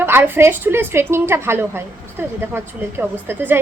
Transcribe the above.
আর fresh চুলে স্ট্রেটনিংটা ভালো হয়, বুঝতে পারছি? দেখো আমার চুলের কি অবস্থা। তো যাই।